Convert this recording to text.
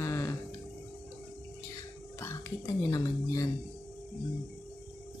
Pakita nyo naman yan.